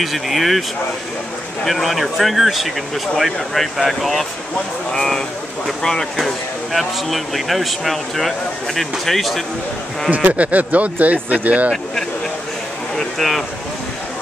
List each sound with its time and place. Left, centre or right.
0.0 s speech: centre
10.1 s speech: right
12.9 s a sound: centre